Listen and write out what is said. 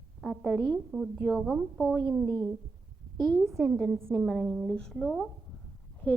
అతడి ఉద్యోగం పోయింది. ఈ సెంటెన్స్ని మనం ఇంగ్లీష్లో, "He